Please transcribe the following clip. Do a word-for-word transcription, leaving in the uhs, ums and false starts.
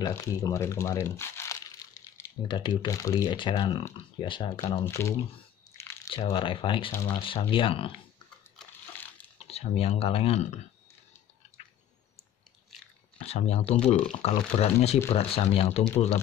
Lagi kemarin-kemarin. Ini tadi udah beli eceran biasa Canon Doom, Jawara Evanik sama Samyang, Samyang kalengan, Samyang tumpul. Kalau beratnya sih berat Samyang tumpul, tapi